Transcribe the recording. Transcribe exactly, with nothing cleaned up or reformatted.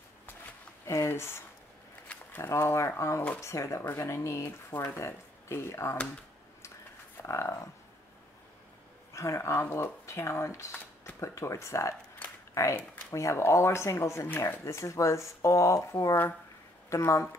Is got all our envelopes here that we're gonna need for the, the um, uh, hundred envelope challenge to put towards that. All right, we have all our singles in here. This is, was all for the month.